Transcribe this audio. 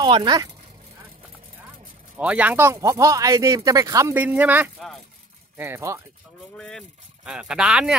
อ่อนไหม อ๋อยังต้องเพราะไอ้นี่จะไปค้ำดินใช่ไหม ใช่ เนี่ยเพราะ ต้องลงเลน กระดานเนี่ย